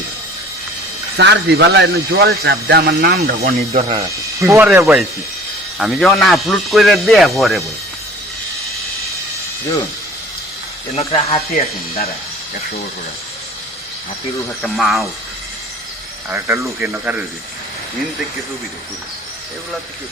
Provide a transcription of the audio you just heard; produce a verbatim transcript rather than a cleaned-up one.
সার Dybala এনে জল চাপ দিয়ে আমার নামটা গণিত দরকার আছে। পরে বইছি আমি যখন আপলোড করে দেয়া পরে বইছি। বুঝুন, এনে একটা হাতি আছেন, দাঁড়া একশো বছর আছে হাতির উপর একটা মাউস আর একটা লোক এনে কারো হিন থেকে ছবি দেখুন এগুলা থেকে।